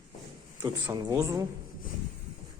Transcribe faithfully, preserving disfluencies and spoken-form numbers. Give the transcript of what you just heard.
Тут санвузол.